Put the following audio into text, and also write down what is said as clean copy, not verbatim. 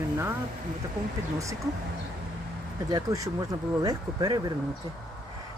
На такому підносику, для того, щоб можна було легко перевернути.